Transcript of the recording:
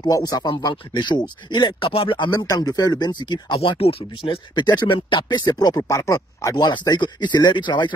Où sa femme vend les choses. Il est capable en même temps de faire le bensikin, avoir d'autres business, peut-être même taper ses propres parpaings à Douala. C'est-à-dire qu'il se lève, il travaille.